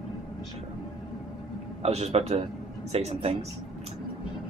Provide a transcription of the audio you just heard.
I was just about to say some things.